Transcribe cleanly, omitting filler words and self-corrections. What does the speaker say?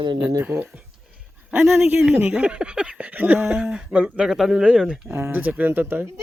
Nini ko. Ay, nanay kayo nini ko. Ah, Nakatanim na yun. Ah. Doon sa pinunta tayo.